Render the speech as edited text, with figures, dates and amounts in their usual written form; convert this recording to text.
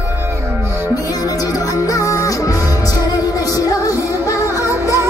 미안하지도 않아. 차라리 날 싫어해봐 어때?